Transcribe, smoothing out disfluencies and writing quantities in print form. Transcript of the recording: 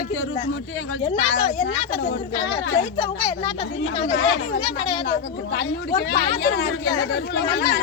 தெருவுக்கு மட்டும் எங்களுக்கு என்னத்த செஞ்சிருக்காங்க? ஜெயிச்சவங்க என்னத்த செஞ்சிருக்காங்க? எதுவுமே கிடையாது. தண்ணி குடிக்கவே ஐயாயிரம் எங்க தெருவுல.